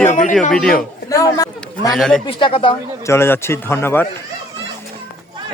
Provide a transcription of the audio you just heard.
Video video. 20 টাকা দাও। চলে যাচ্ছি, ধন্যবাদ।